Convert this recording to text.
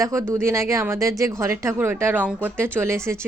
দেখো দুদিন আগে আমাদের যে ঘরের ঠাকুর ওইটা রং করতে চলে এসেছিল।